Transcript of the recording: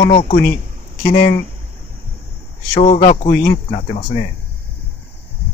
の国記念小学院ってなってますね。